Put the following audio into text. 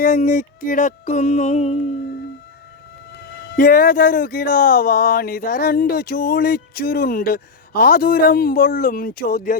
മയങ്ങിക്കിടക്കുന്നു. ഏതൊരു കിടാവാണി തരണ്ടു ചൂളിച്ചുരുണ്ട് ആതുരം പൊള്ളും ചോദ്യ.